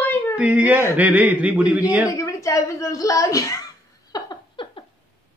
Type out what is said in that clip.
ठीक है, नहीं नहीं, इतनी बुरी भी नहीं है। देखिए मेरी चाय पे ज़लज़ला आ गया।